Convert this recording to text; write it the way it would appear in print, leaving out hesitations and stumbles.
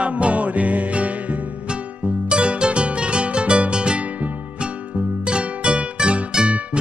Amores.